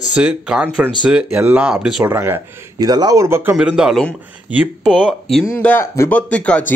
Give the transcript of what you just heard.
Conference எல்லாம் அப்படின்னு சொல்கிறாங்க. இதெல்லாம் ஒரு பக்கம் இருந்தாலும் இப்போ இந்த விபத்து காட்சி.